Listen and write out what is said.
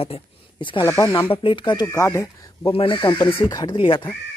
इसके अलावा number plate का जो गार्ड है वो मैंने कंपनी से ही खरीद लिया था।